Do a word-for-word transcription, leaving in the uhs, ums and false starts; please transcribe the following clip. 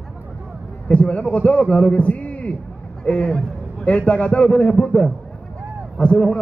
Que si bailamos con todo, claro que sí. Eh, el tacatá lo tienes en punta. Hacemos una.